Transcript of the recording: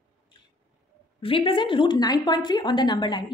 Represent root 9.3 on the number line.